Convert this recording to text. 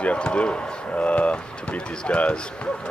You have to do to beat these guys.